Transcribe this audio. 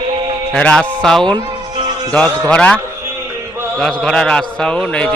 রাজ sound 10 ঘোড়া, 10 ঘোড়া রাজ sound. এই।